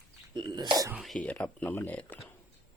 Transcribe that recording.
So, hirap naman ito.